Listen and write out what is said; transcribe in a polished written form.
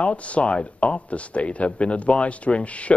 Outside of the state have been advised to ensure.